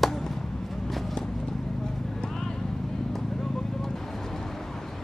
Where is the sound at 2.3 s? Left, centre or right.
Centre.